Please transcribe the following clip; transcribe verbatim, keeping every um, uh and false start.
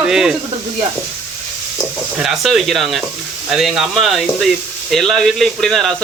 கூட்டுக்கிட்டு இருக்கிறியா? ரசம் வைக்கிறாங்க. அது எங்கள் அம்மா இந்த எல்லா வீட்லேயும் இப்படி தான் ரசம்.